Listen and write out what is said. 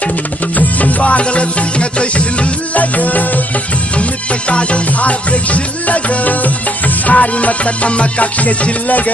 ꯆꯤꯟꯕꯥꯟꯗ ꯂꯤꯞꯁꯇꯤꯛꯅ ꯇꯩꯁꯤꯜꯂꯒ, ꯃꯤꯠꯇ ꯀꯥꯖꯜ ꯊꯥꯔ ꯌꯦꯛꯁꯤꯜꯂꯒ, ꯁꯥꯔꯤ ꯃꯇꯠ ꯑꯃ ꯀꯛ ꯁꯦꯠꯆꯤꯜꯂꯒ꯫